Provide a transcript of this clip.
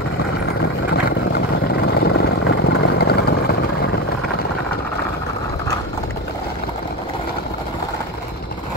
(no speech)